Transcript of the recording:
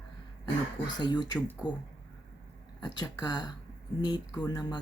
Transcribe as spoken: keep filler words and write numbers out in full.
ano ko, sa YouTube ko. At saka need ko na mag